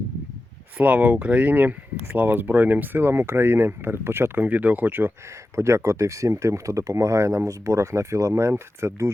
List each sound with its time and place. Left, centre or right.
0.8 s speech: right
5.5 s speech: right